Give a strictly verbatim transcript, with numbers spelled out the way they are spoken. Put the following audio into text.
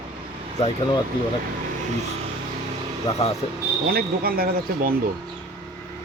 তা এখানেও আর কি অনেক পুলিশ রাখা আছে। অনেক দোকান দেখা যাচ্ছে বন্ধ।